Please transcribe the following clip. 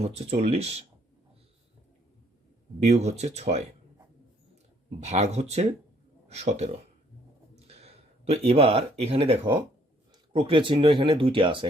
হচ্ছে 40, বিয়োগ হচ্ছে 6, ভাগ হচ্ছে 17। তো এবার এখানে দেখো প্রক্রিয়া চিহ্ন এখানে দুইটা আছে।